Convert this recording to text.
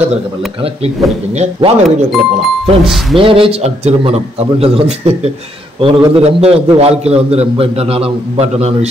இருக்க பெல் ஐக்கானை கிளிக் பண்ணிக்கோங்க. வாங்க வீடியோக்குள்ள போகலாம். Friends, marriage and திருமணம் அப்படின்றது வந்து உங்களுக்கு வந்து ரொம்ப வந்து வாழ்க்கையில் வந்து ரொம்ப இம்பார்ட்டண்டான.